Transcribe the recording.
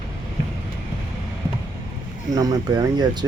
நம்ம இப்போ இறங்கியாச்சு.